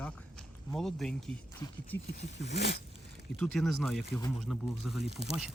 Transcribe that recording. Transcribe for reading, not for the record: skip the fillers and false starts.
Так, молоденький, тільки-тільки-тільки виліз. І тут я не знаю, як його можна було взагалі побачити.